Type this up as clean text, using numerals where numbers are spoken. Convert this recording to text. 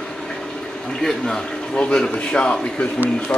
I'm getting a little bit of a shock because when you start